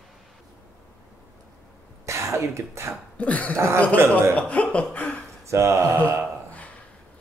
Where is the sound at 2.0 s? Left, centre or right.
Right.